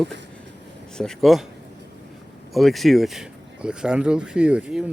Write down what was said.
Сашко Олексійович. Олександр Олексійович.